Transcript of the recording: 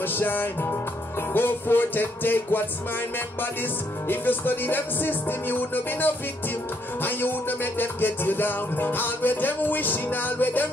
Shine. Go forth and take what's mine. Remember this. If you study them system, you wouldn't be no victim, and you wouldn't make them get you down. All where them wishing, all where them.